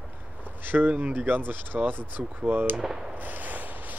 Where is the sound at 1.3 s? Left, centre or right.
Right.